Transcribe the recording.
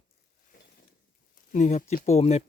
นี่ครับจิโปมใน